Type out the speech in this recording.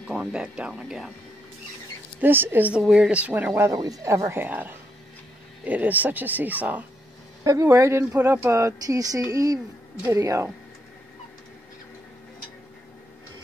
Going back down again. This is the weirdest winter weather we've ever had. It is such a seesaw. February I didn't put up a TCE video.